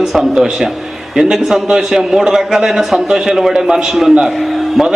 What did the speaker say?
సంతోషం. ఎందుకు సంతోషం? మూడు రకాలైన సంతోషాలు పడే మనుషులు ఉన్నారు.